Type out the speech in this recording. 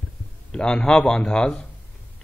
الآن have and has.